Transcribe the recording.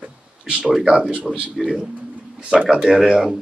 Ιστορικά δύσκολη συγκυρία, θα κατέρεαν.